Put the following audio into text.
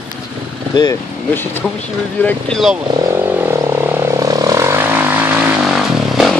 Ty, my się to musimy, Mirek, pilnować.